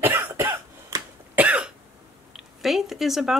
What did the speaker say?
Faith is about